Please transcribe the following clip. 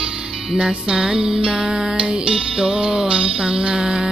Nasan may ito ang pangarap.